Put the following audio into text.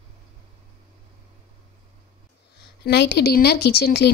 Night dinner kitchen clean.